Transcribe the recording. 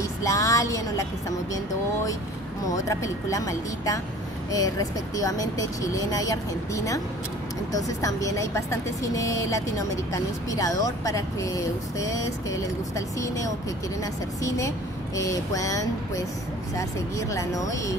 Isla Alien o la que estamos viendo hoy, como otra película maldita, respectivamente chilena y argentina. Entonces también hay bastante cine latinoamericano inspirador para que ustedes que les gusta el cine o que quieren hacer cine puedan, pues, o sea, seguirla, ¿no? Y